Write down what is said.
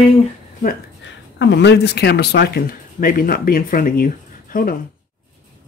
Look, I'm going to move this camera so I can maybe not be in front of you. Hold on.